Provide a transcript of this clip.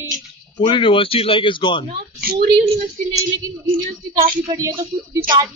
पूरी university like is gone. पूरी university नहीं, लेकिन यूनिवर्सिटी काफी बड़ी है तो कुछ डिपार्टमेंट।